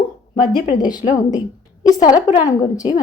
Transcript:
మధ్యప్రదేశ్లో ఉంది. ఈ స్థల పురాణం గురించి.